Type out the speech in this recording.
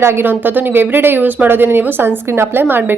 ಆಗಿರುವಂಥದ್ದು. ನೀವು every day use ಮಾಡೋದ್ರಿಂದ ನೀವು ಸನ್ಸ್ಕ್ರೀನ್ ಅಪ್ಲೈ ಮಾಡಬೇಕು.